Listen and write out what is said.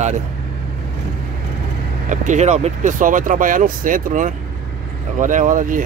É porque geralmente o pessoal vai trabalhar no centro, né? Agora é hora de